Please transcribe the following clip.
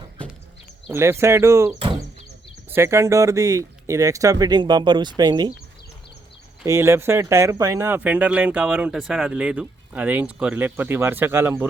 Left side second డోర్ది ఇది extra fitting bumper ఊసిపోయింది. ఈ left side tyre పైన fender line cover ఉంటుంది సార్, అది లేదు, అది వేయించుకోరు, లేకపోతే ఈ వర్షాకాలం.